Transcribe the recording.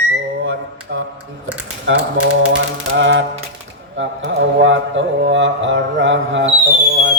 Namo tassa bhagavato arahato